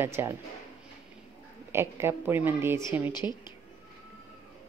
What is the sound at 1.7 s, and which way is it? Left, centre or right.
Speech, centre.